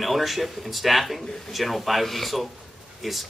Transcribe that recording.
Ownership and staffing, General Biodiesel is